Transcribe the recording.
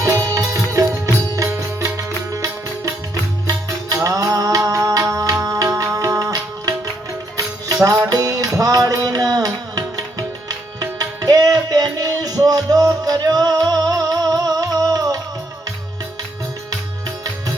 આ સાડી ફાડીને એ બેની સોદો કર્યો.